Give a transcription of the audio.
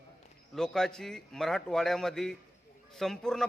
लोकांची मराठवाड्यामध्ये संपूर्ण.